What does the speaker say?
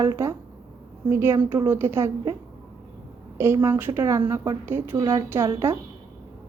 চালটা medium to লোতে থাকবে। এই মাংসটা রান্না করতে চুলার চালটা।